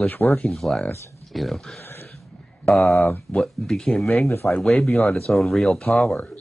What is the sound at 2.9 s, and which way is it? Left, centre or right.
Speech, left.